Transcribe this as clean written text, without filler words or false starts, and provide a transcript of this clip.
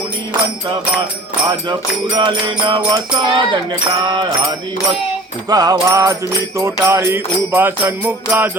मुनिवंत बाळ, आज पुरले नवस धन्य काळ हा दिवस. तुका वाजवी तो टाळी उभा सन्मुखा.